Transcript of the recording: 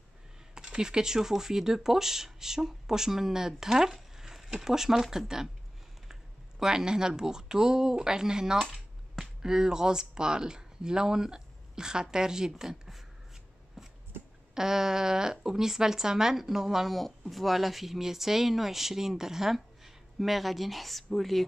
كيف كتشوفوا فيه deux poches، شو poche من الظهر و poche من القدام. وعندنا هنا البوردو وعندنا هنا ال rose pâle، اللون الخطير جدا. وبالنسبة للثمن normalement voilà فيه 220 درهم، mais غادي نحسبوا.